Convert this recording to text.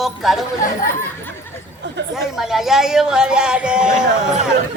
கடவுளே. ஏய் மணி ஐயா ஓடியாடே.